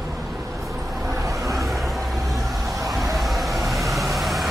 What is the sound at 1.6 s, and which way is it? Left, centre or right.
Vehicle, centre.